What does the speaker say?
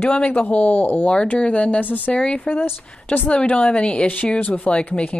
Do want to make the hole larger than necessary for this, just so that we don't have any issues with like making